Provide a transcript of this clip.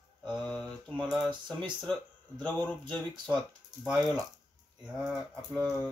तुम्हाला संमिश्र द्रवरूप जैविक स्वाद बायोला ह्या आपलं.